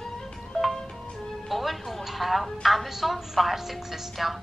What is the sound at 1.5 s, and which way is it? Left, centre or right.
A woman's voice, centre.